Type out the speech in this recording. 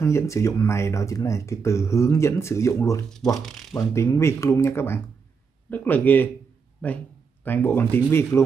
Hướng dẫn sử dụng này đó chính là cái từ hướng dẫn sử dụng luôn. Wow, bằng tiếng Việt luôn nha các bạn, rất là ghê. Đây, toàn bộ bằng tiếng Việt luôn.